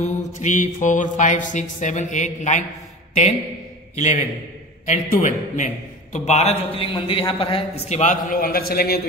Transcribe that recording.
2 3 4 5 6 7 8 9 10 11 and 12 main. तो 12 ज्योतिर्लिंग मंदिर यहाँ पर है। इसके बाद हम लोग अंदर चलेंगे तो।